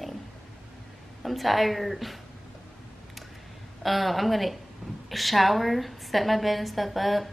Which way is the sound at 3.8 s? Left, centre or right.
Centre.